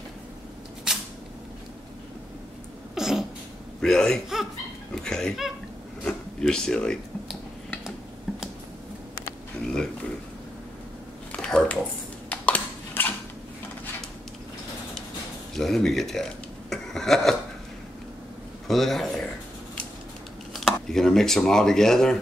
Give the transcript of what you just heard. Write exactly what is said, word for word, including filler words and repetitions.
Really? Okay. You're silly. And look, blue. Purple. So let me get that. Pull it out there. You gonna mix them all together?